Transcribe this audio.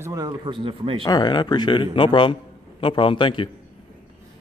Just want that other person's information. All right, I appreciate it. No problem. No problem. Thank you.